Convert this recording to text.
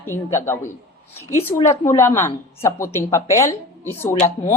Gagawin. Isulat mo lamang sa puting papel, isulat mo.